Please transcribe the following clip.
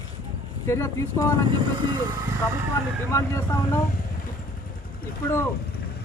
చర్య తీసుకోవాలని చెప్పేసి ప్రభుత్వాన్ని డిమాండ్ చేస్తూ ఉన్నాం. ఇప్పుడు.